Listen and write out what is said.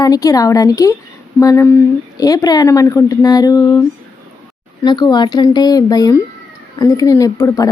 రావడానికి మనం ఏ ప్రయాణం అనుకుంటున్నారు? నాకు వాటర్ అంటే భయం, అందుకే నేను ఎప్పుడు పడవ.